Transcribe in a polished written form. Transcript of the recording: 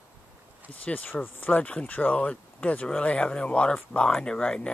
It's just for flood control. It doesn't really have any water behind it right now.